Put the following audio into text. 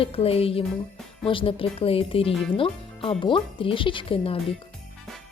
Приклеюємо. Можна приклеїти рівно або трішечки набік.